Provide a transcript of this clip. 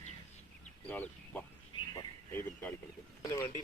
ഒരാൾ വാ വാ കൈ ചാടി കളിക്കുന്നു. അതിന് വേണ്ടി.